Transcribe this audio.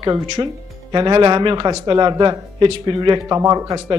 Üçün, yəni hələ həmin xəstələrdə heç bir ürək damar xəstəliyi.